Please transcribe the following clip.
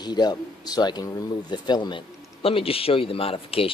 Heat up so I can remove the filament. Let me just show you the modification.